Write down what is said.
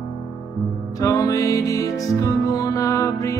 Ta mig dit skuggorna brinner.